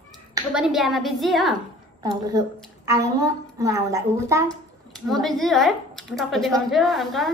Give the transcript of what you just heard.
ऊ पनि बिहामा बिजी हो। आएँ म आउँदा ऊ उता। म बिजी है, टक्क देखाउँथ्यो अन्त।